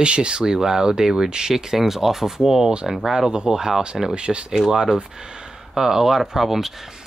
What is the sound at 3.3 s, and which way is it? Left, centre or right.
Speech, right.